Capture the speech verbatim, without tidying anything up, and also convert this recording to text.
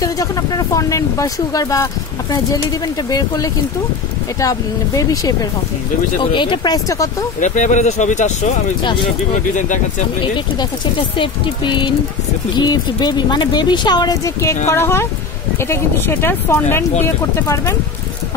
যখন আপনারা ফন্ডেন্ট বা সুগার বা আপনারা জেলি দিবেন, এটা বের করলে কিন্তু এটা বেবি শেপের হবে। ওকে, এটা প্রাইসটা কত? এটা প্রায় সবই চারশো। আমি বিভিন্ন বিভিন্ন ডিজাইন দেখাচ্ছি আপনাকে। এটা একটু দেখাচ্ছি। এটা safety pin, gift, baby, মানে বেবি শাওয়ারে যে কেক করা হয় এটা কিন্তু সেটার ফন্ডেন্ট দিয়ে করতে পারবেন।